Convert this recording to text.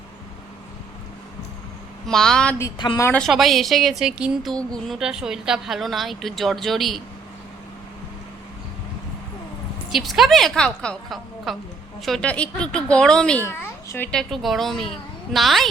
মা ঠাম্মা ওরা সবাই এসে গেছে, কিন্তু গুন্নুটার শরীরটা ভালো না, একটু জ্বর জ্বরই। চিপস খাবে? খাও খাও খাও খাও। শরীরটা একটু একটু গরমই, শরীরটা একটু গরমই নাই।